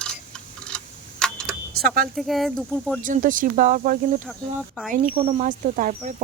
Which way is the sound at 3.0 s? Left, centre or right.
Right.